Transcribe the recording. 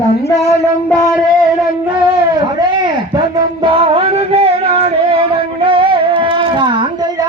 தன்னானம் தானே நன்னே, தன்னம் தானே நானே நன்னே.